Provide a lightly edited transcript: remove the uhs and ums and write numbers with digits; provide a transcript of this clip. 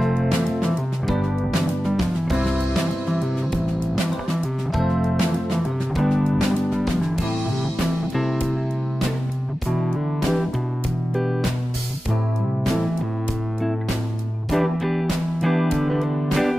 (no speech)